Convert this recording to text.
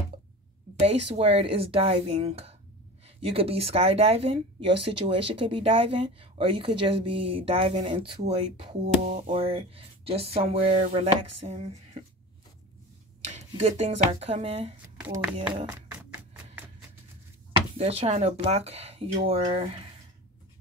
Base word is diving. You could be skydiving. Your situation could be diving, or you could just be diving into a pool or just somewhere relaxing. Good things are coming. Oh, yeah. They're trying to block your